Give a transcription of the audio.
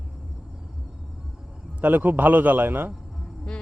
তাহলে খুব ভালো জ্বালায় না?